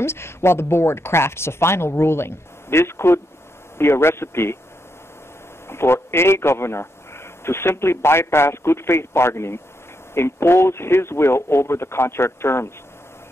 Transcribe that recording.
While the board crafts a final ruling. This could be a recipe for any governor to simply bypass good faith bargaining, impose his will over the contract terms.